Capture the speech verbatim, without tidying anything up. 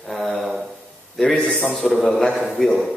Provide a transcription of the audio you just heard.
Uh, there is some sort of a lack of will.